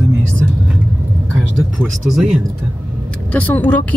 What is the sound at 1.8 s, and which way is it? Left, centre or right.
Speech, centre.